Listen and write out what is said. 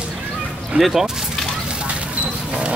និយាយត្រង់។